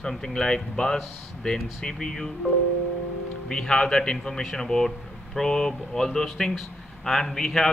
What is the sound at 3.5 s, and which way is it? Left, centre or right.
Speech, centre.